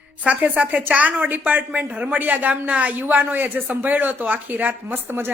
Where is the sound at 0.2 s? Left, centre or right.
Right.